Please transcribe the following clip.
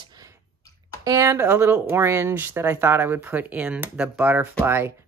And a little orange that I thought I would put in the butterfly.